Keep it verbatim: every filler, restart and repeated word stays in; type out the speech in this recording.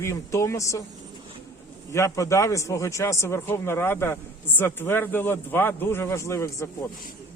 Крім Томосу, я подав, і свого часу Верховна Рада затвердила два дуже важливих закони.